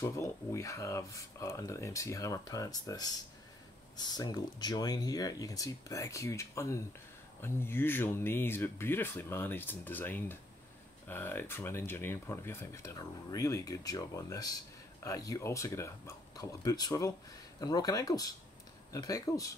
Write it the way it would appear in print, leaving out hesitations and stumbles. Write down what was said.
Swivel, we have under the MC Hammerpants this single join here. You can see big, huge, unusual knees, but beautifully managed and designed from an engineering point of view. I think they've done a really good job on this. You also get a, well, call it a boot swivel, and rocking ankles and peckles.